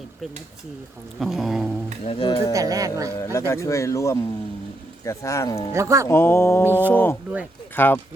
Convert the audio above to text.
เป็น FC ของ อ๋อ แล้วก็ ดูตั้งแต่แรกแหละ แล้วก็ช่วยร่วมจะสร้าง แล้วก็ อ๋อ มีโชคด้วย ครับ